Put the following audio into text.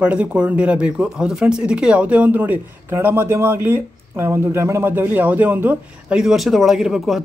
ಪಡೆದುಕೊಂಡಿರಬೇಕು. ಹೌದು ಫ್ರೆಂಡ್ಸ್, ಇದಕ್ಕೆ ಯಾವುದೇ ಒಂದು ನೋಡಿ ಕನ್ನಡ ಮಾಧ್ಯಮ ಆಗಲಿ ಒಂದು ಗ್ರಾಮೀಣ ಮಾಧ್ಯಮ ಆಗಲಿ ಯಾವುದೇ ಒಂದು 5 ವರ್ಷದ ಒಳಗಿರಬೇಕು.